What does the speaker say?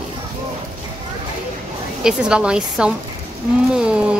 Esses balões são muito